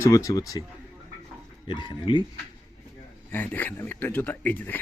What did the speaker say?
বুঝছি বুঝছি। এই দেখেন এগুলি, হ্যাঁ দেখেন আমি একটা জুতা, এই যে দেখেন।